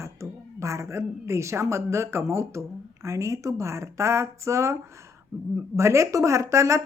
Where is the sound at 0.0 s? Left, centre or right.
Right.